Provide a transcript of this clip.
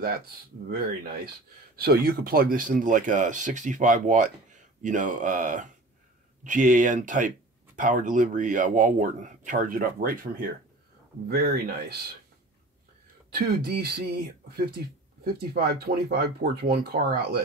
That's very nice. So you could plug this into like a 65 watt, you know, GAN type power delivery wall wart and charge it up right from here. Very nice. Two DC 55, 25 ports, one car outlet.